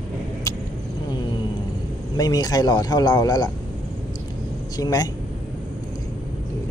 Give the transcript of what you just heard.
ไม่มีใครหล่อเท่าเราแล้วล่ะ จริงไหม?